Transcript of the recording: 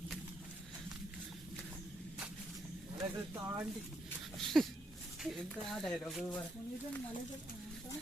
മലകൾ താണ്ടി. എന്താ ഡയലോഗ്? പുനിതൻ മലകൾ.